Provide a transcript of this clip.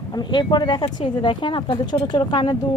আমি এরপরে দেখাচ্ছি, এই যে দেখেন আপনাদের ছোট ছোট কানের দুল।